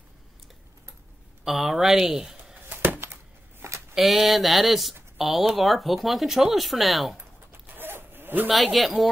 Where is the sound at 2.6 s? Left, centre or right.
Right.